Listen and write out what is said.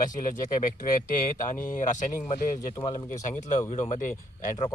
Bacillus जे काही bacteria आहेत ते आहेत. आणि रासायनिकमध्ये जे तुम्हाला मी काही सांगितलं व्हिडिओमध्ये.